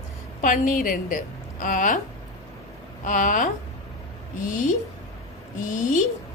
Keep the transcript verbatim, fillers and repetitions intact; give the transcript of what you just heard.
பன்னிரெண்டு. அ, ஆ, இ, ஈ.